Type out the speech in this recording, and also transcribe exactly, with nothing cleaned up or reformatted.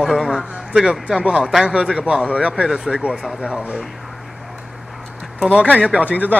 喝吗？这个这样不好，单喝这个不好喝，要配的水果茶才好喝。彤彤，看你的表情就知道。